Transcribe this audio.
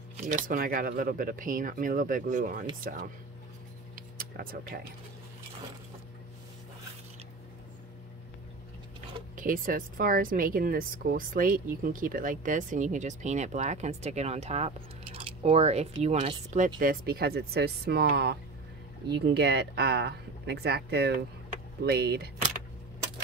And this one I got a little bit of paint, I mean a little bit of glue on, so that's okay. Okay, so as far as making this school slate, you can keep it like this and you can just paint it black and stick it on top. Or if you want to split this because it's so small, you can get an X-Acto blade.